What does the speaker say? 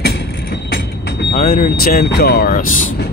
110 cars.